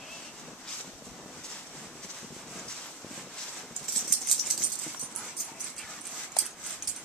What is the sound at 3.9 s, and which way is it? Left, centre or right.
Dog, centre.